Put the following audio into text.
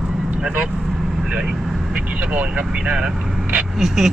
นนบเหลืออีกไม่กี่ชั่วโมงครับปีหน้าแล้ว